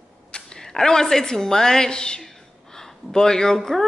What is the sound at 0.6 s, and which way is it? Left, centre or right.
A woman's voice, centre.